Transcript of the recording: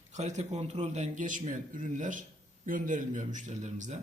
Kalite kontrolden geçmeyen ürünler gönderilmiyor müşterilerimize.